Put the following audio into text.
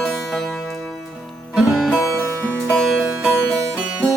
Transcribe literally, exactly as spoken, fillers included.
(no speech)